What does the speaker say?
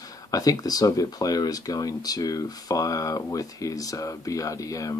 I think the Soviet player is going to fire with his BRDM.